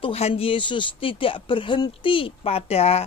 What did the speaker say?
Tuhan Yesus tidak berhenti pada